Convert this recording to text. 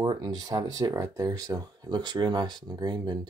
And just have it sit right there, so it looks real nice in the grain bin.